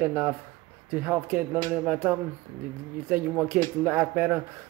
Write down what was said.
Enough to help kids learn about something. You say you want kids to act better.